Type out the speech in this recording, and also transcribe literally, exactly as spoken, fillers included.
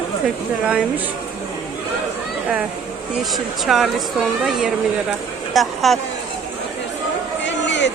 kırk liraymış. Evet, yeşil Charleston'da yirmi lira. Daha.